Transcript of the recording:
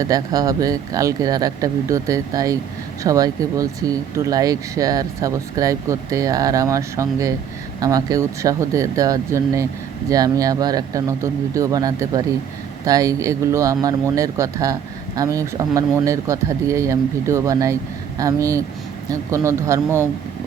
দেখা হবে কালকের আর একটা ভিডিওতে। তাই সবাইকে বলছি একটু like, share, subscribe করতে, আর আমার সঙ্গে আমাকে উৎসাহ দেওয়ার জন্যে যে আমি আবার একটা নতুন ভিডিও বানাতে পারি। তাই এগুলো আমার মনের কথা, আমি আমার মনের কথা দিয়েই আমি ভিডিও বানাই। আমি কোনো ধর্ম।